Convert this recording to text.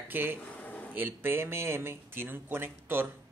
Que el PMM tiene un conector.